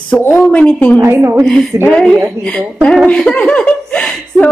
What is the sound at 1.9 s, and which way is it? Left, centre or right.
Speech, centre.